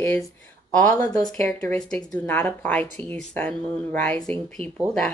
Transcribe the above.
Is all of those characteristics do not apply to you, sun, moon, rising people. That